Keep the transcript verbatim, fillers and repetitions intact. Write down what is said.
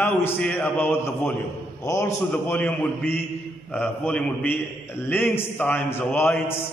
Now we say about the volume. Also the volume will be uh, volume will be length times the width.